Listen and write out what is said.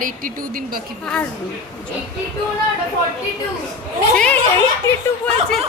82 দিন বাকি। আর 82 না, ওটা 42। 82 বলছে।